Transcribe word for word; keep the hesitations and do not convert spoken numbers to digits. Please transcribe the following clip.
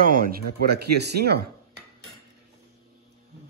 Onde? Vai por aqui assim, ó.